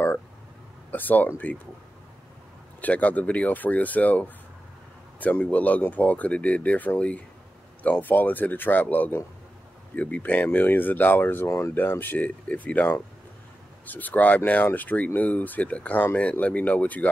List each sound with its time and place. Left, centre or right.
0.9 s speech: left
2.8 s speech: left
11.7 s speech: left